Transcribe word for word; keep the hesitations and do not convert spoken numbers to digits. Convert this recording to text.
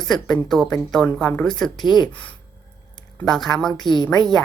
สึกเป็นตัวเป็นตน ความรู้สึกที่ บางครั้งบางทีไม่อยาก